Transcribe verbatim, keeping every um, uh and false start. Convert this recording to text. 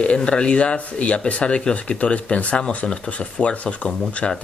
En realidad, y a pesar de que los escritores pensamos en nuestros esfuerzos con mucha